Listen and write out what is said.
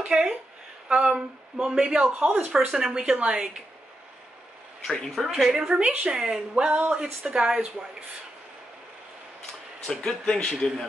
Okay. Well, maybe I'll call this person and we can, like, trade information. Trade information. Well, it's the guy's wife. It's a good thing she didn't have